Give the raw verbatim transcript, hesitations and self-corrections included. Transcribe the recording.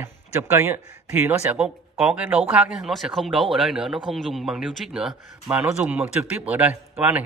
Chập kênh ấy, thì nó sẽ có có cái đấu khác nhé, nó sẽ không đấu ở đây nữa, nó không dùng bằng điêu trích nữa mà nó dùng bằng trực tiếp ở đây các bác này.